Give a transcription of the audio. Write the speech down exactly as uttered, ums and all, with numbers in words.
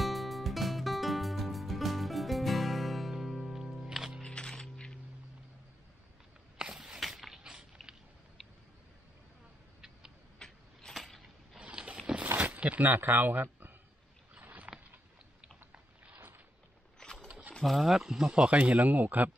เห็ดหน้าขาวครับ วัดมาพอใครเห็นละโงกครับ